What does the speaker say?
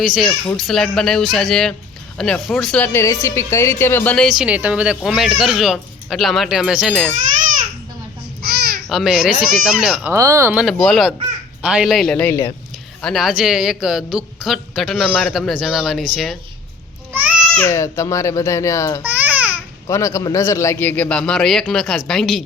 છે fruit salad બનાવ્યું છે આજે. અને ફ્રૂટ સલાડની રેસીપી કઈ રીતે અમે બનાવી છે ને એ તમે બધા કોમેન્ટ કરજો. એટલા માટે અમે છે ને અમે રેસીપી તમને, હા, મને બોલવા, હા, એ લઈ લે, લઈ લે. અને આજે એક દુઃખદ ઘટના મારે તમને જણાવવાની છે કે તમારે બધાને આ કોના ખબર નજર લાગી કે બા મારો એક નખાસ ભાંગી.